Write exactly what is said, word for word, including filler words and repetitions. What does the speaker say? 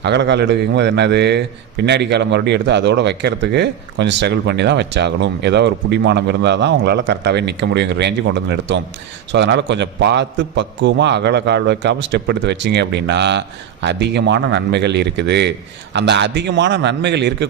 அகலக்கால் எடுக்கும்போது என்னது, பின்னாடி காலை மறுபடியும் எடுத்து அதோடு வைக்கிறதுக்கு கொஞ்சம் ஸ்ட்ரகிள் பண்ணி தான் வச்சாகணும். ஏதாவது ஒரு புடிமானம் இருந்தால் தான் உங்களால் கரெக்டாகவே நிற்க முடியுங்கிற ரேஞ்சு கொண்டு வந்து நிறுத்தும். ஸோ அதனால் கொஞ்சம் பார்த்து பக்குவமாக அகலக்கால் வைக்காமல் ஸ்டெப் எடுத்து வச்சிங்க அப்படின்னா அதிகமான நன்மைகள் இருக்குது. அந்த அதிகமான நன்மைகள் இருக்க.